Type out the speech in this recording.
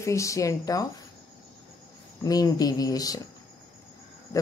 Coefficient of mean deviation. The